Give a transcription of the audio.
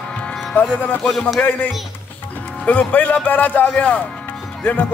اجے تاں میں کجھ منگیا ای نہیں، تے توں پہلاں پیراں چ آ گیا۔ جے میں